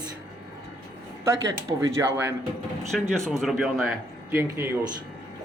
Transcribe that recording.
Tak jak powiedziałem, wszędzie są zrobione pięknie już.